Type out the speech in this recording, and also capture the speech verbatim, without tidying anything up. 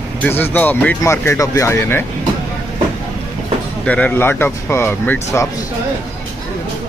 This is the meat market of the I N A. There are a lot of uh, meat shops.